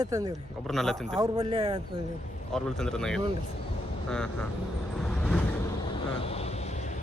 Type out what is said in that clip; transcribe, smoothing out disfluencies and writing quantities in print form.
ತಂದೀವಿ ರೀ. ಗೊಬ್ಬರನೆಲ್ಲ ತಿಂತೀರಿ? ಅವ್ರ ಬಲ್ಲೇ ತಂದೀವಿ. ಅವ್ರ ಬಳಿ ತಂದ್ರಿ ನಂಗೆ. ಹ್ಞೂ ರೀ. ಹಾಂ ಹಾಂ ಹಾಂ.